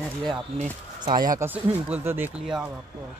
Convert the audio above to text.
ये आपने साया का स्विमिंग पूल तो देख लिया, अब आपको।